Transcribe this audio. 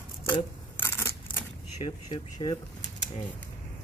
ปึ๊บ ชึบชึบชึบนี่